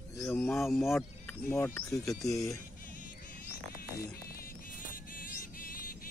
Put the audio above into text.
ये मोट की खेती है ये।